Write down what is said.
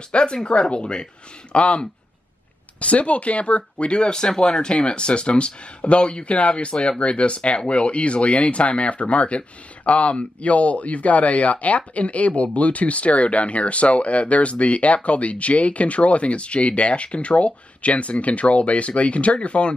That's incredible to me. Simple camper, we do have simple entertainment systems, though you can obviously upgrade this at will easily anytime aftermarket. You've got a app-enabled Bluetooth stereo down here. So there's the app called the J Control. I think it's J-Control, Jensen Control, basically. You can turn your phone